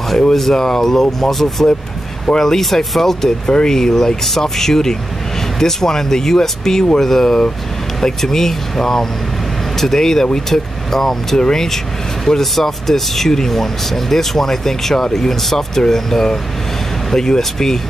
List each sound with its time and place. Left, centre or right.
0.3 s speech: centre
2.6 s speech: centre